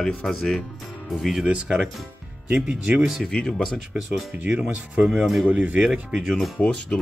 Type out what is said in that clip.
Fazer o vídeo desse cara aqui. Quem pediu esse vídeo, bastante pessoas pediram, mas foi o meu amigo Oliveira que pediu no post do